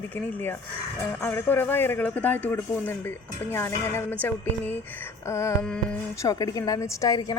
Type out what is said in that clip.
ഇരിക്കണില്ല. അവിടെ കുറേ വയറുകളൊക്കെ താഴ്ത്തുകൂടെ പോകുന്നുണ്ട്. അപ്പം ഞാനിങ്ങനെ അതുമ്മ ചവിട്ടി ഇനി ഷോക്ക് അടിക്കണ്ടെന്ന് വെച്ചിട്ടായിരിക്കണം.